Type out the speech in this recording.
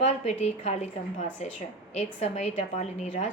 ટપાલ પેટી ખાલીખમ ભાસે છે. એક સમયે ટપાલીની રાહ.